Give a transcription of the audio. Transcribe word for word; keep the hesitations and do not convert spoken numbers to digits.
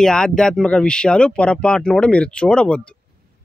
ఆధ్యాత్మిక విషయాలు పొరపాటును కూడా మీరు చూడవద్దు.